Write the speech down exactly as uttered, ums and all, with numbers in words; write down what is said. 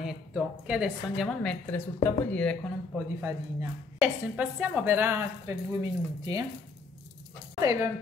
Che adesso andiamo a mettere sul tavoliere con un po' di farina. Adesso impastiamo per altri due minuti.